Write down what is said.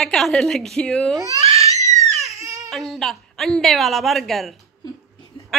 खाने लगी हूँ अंडे वाला बर्गर।